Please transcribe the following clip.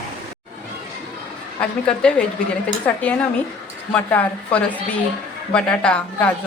आज मी करते व्हेज बिर्याणी. त्याच्यासाठी आहे ना मी मटार, फरसबी, बटाटा, गाजर.